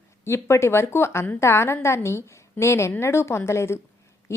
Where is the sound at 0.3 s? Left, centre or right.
Left.